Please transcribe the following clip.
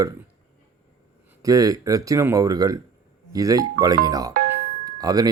K. ரத்தினம் அவர்கள் இதை வழங்கினார். அதனை.